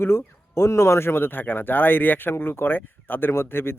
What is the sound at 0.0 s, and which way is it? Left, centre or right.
Speech, left.